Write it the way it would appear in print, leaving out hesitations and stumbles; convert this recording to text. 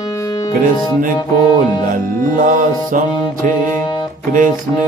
कृष्ण को लल्ला समझे, कृष्ण।